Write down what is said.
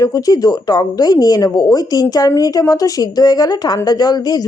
কুচি টক দই নিয়ে নেবো। ওই 3-4 মিনিটের মতো সিদ্ধ হয়ে গেলে ঠান্ডা জল দিয়ে।